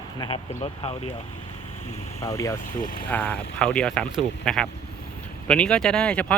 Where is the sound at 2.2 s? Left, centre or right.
Centre.